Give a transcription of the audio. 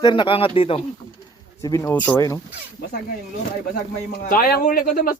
Sir, nakaangat dito. Si Binuto eh, no? Basag nga yung lure ay basag may mga Sayang huli ko doon, mas.